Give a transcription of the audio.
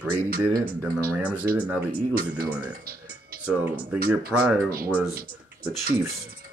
Brady did it, and then the Rams did it. Now the Eagles are doing it. So the year prior was the Chiefs.